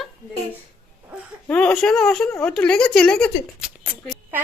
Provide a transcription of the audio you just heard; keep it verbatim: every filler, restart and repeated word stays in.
ও শোনো, শোনো, ওটা লেগেছে লেগেছে।